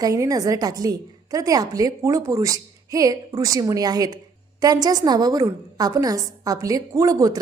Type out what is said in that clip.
नजर टाकली तर ते आपले कुळपुरुष हे ऋषीमुनी आहेत. त्यांच्याच नावावरून आपणास आपले कुळ गोत्र.